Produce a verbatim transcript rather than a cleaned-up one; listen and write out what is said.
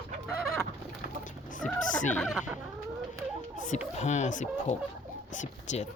สิบสี่ สิบห้า สิบหก สิบเจ็ด